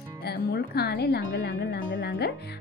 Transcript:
මුල් කාලේ ළඟ ළඟ ළඟ ළඟ.